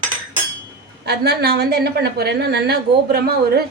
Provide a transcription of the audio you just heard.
அதனால நான் வந்து என்ன பண்ண போகிறேன்னா, நல்லா கோபுரமாக ஒரு